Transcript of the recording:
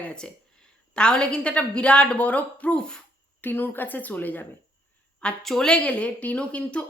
গেছে, তাহলে কিন্তু একটা বিরাট বড় প্রুফ টিনুর কাছে চলে যাবে। আর চলে গেলে টিনু কিন্তু